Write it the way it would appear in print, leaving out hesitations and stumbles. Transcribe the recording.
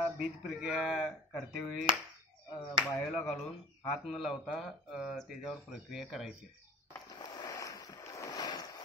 बीज प्रक्रिया करतेवेळी बायोला घालून हात न लावता त्याच्यावर प्रक्रिया करायची.